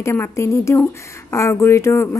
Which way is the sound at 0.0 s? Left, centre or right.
Left.